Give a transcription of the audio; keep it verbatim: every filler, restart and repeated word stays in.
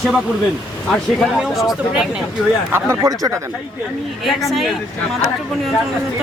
সেবা করবেন আর সেখানে আমি অসুস্থ, প্রেগনেন্ট। আপনার পরিচয়টা দেন। আমি এএসআই, মাদকদ্রব্য নিয়ন্ত্রণ অধিদপ্তর।